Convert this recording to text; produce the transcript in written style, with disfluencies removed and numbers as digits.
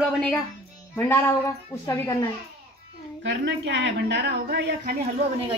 बनेगा, भंडारा होगा, उसका भी करना है। करना क्या है, भंडारा होगा या खाली हलवा बनेगा?